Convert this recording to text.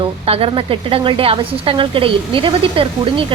തകർന്ന കെട്ടിടങ്ങളുടെ അവശിഷ്ടങ്ങൾക്കിടയിൽ നിരവധി പേർ കുടുങ്ങി.